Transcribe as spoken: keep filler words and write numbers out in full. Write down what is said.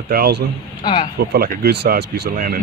Thousand Ah. for, for like a good sized piece of land.